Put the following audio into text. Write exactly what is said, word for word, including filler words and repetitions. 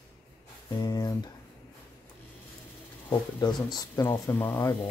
And hope it doesn't spin off in my eyeball.